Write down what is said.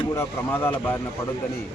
కూడా ప్రమాదాల బారిన పడొద్దని.